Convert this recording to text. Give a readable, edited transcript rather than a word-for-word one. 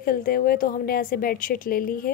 खिलते हुए। तो हमने यहाँ से बेडशीट ले ली है।